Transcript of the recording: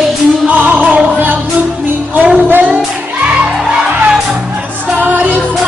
You all have looked me over and started from.